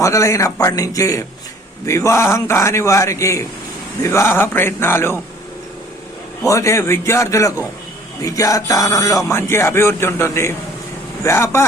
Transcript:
మొదలైనప్పటి నుంచి వివాహం కాని వారికి వివాహ ప్రయత్నాలు, పోతే విద్యార్థులకు విద్యాస్థానంలో మంచి అభివృద్ధి ఉంటుంది. వ్యాపార